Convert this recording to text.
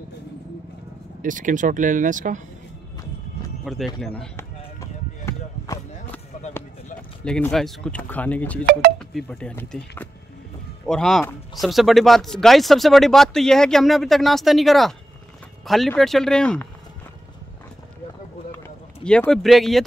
Screenshot ले लेना इसका और देख लेना। लेकिन गाइस कुछ खाने की चीज़ कुछ भी बढ़िया नहीं थी। और हाँ, सबसे बड़ी बात गाइस, सबसे बड़ी बात तो यह है कि हमने अभी तक नाश्ता नहीं करा, खाली पेट चल रहे हैं हम। ये कोई ब्रेक, ये।